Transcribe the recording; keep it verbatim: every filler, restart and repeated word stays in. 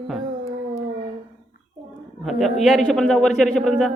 हां हां त्या या रेषेपर्यंत जा, वरच्या रेषेपर्यंत जा.